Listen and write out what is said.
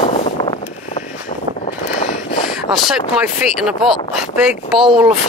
I soaked my feet in a big bowl of